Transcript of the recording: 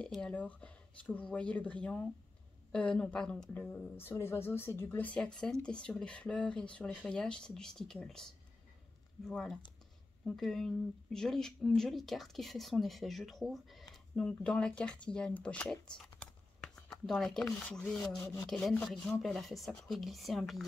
Et alors, ce que vous voyez, le brillant, non, pardon, sur les oiseaux, c'est du Glossy Accent et sur les fleurs et sur les feuillages, c'est du Stickles. Voilà. Donc une jolie carte qui fait son effet, je trouve. Donc dans la carte, il y a une pochette dans laquelle vous pouvez... Donc Hélène, par exemple, elle a fait ça pour y glisser un billet.